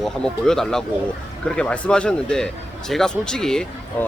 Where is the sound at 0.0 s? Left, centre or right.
Centre.